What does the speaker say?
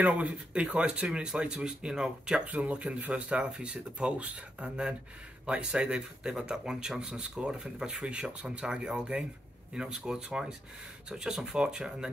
We've equalised 2 minutes later. You know, Jack was unlucky in the first half. He's hit the post, and then, like you say, they've had that one chance and scored. I think they've had 3 shots on target all game, and scored twice. So it's just unfortunate. And then.